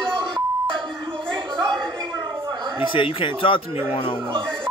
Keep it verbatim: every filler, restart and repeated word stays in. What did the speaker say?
He said you can't talk to me one-on-one.